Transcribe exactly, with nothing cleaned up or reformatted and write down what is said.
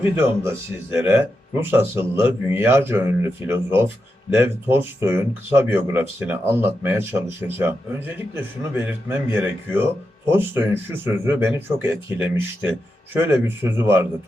Videomda sizlere Rus asıllı dünyaca ünlü filozof Lev Tolstoy'un kısa biyografisini anlatmaya çalışacağım. Öncelikle şunu belirtmem gerekiyor. Tolstoy'un şu sözü beni çok etkilemişti. Şöyle bir sözü vardı.